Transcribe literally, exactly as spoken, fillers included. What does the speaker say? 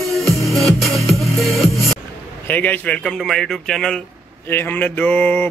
Hey guys, welcome to my YouTube channel. ये हमने दो।